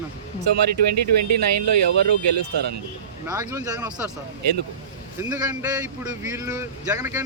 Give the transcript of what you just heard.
So మరి 2029లో ఎవరు గెలుస్తారు అనుకుంటున్నారు? మాక్సిమం జగన్ వస్తారు సార్. ఎందుకు? ఎందుకంటే ఇప్పుడు వీళ్ళు జగన్.